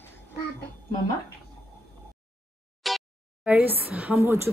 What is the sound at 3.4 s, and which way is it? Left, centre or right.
Speech, centre.